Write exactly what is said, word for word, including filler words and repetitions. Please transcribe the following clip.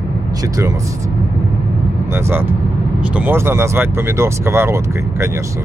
четырнадцать назад. Что можно назвать помидор сковородкой, конечно.